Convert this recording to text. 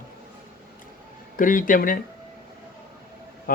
그렇기 때문에.